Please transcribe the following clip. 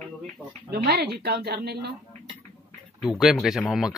Gamay ra jud kaon si Arnel, no. Dugay man kay siya mahumag.